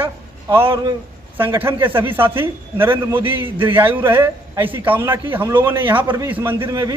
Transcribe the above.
और संगठन के सभी साथी नरेंद्र मोदी दीर्घायु रहे ऐसी कामना की। हम लोगों ने यहाँ पर भी इस मंदिर में भी।